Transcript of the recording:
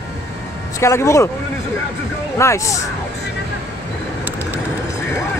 Sekali lagi pukul. Nice.